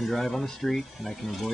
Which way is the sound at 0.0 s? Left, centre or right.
Centre.